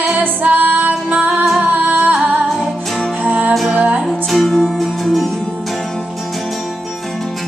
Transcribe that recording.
I might have lied to you.